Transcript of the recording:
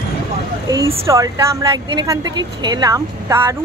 এই স্টলটা আমরা একদিন এখান থেকে খেলাম, দারুণ।